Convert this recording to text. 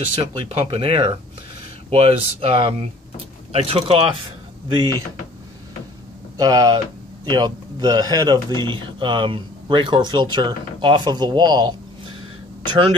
Just simply pumping air, was I took off the you know, the head of the Racor filter off of the wall, turned